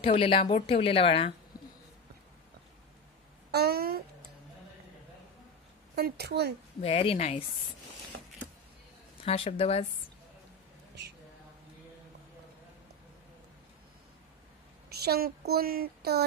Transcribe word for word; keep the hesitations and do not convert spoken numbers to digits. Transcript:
ठेवलेला, बोट ठेवलेला बाळा. अंथरूण. Very nice. हा शब्द वाच. शकुंतला.